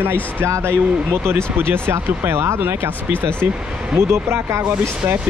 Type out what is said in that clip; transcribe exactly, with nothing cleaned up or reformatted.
Na estrada e o motorista podia ser atropelado, né? Que as pistas assim. Mudou pra cá agora o step.